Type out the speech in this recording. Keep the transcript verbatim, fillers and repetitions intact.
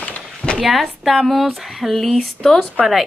Ya estamos listos para